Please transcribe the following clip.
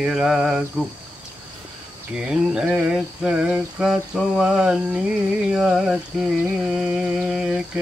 Ragu. Kin ete katuan niati.